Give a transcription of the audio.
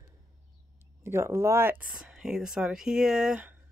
You've got lights either side of here.